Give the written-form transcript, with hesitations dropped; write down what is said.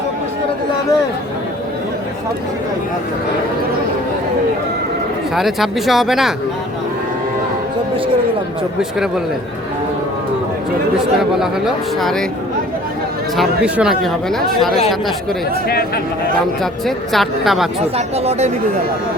2600 হবে না? 24 করে দিলাম। 24 করে বললেন, 24 করে বলা হলো, 2650 নাকি হবে না, 27.5 করে দাম চাচ্ছে চারটা বাছুর। চারটা লটে নিতে যাবে।